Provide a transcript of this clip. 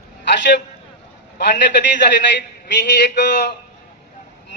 असे भांडणे कधीही झाले नाहीत. मीही एक.